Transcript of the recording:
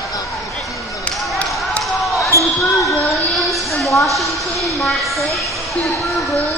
Cooper Williams from Washington, mat 6. Cooper Williams.